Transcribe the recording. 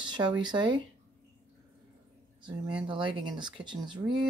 Shall we say? Zoom in. The lighting in this kitchen is really